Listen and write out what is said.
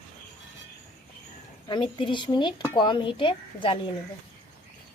আমি 30 মিনিট কম হিটে জ্বালিয়ে নেব।